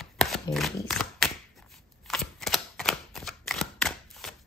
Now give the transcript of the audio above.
Aries.